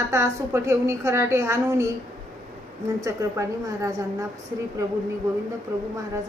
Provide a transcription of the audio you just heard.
आता सूप ठेवणी खराटे हानुनी. चक्रपाणी महाराजांना श्री प्रभूंनी गोविंद प्रभू महाराज.